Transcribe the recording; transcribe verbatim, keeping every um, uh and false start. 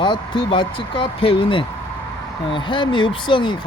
마트, 맛집, 카페, 은행, 어, 해미 읍성이.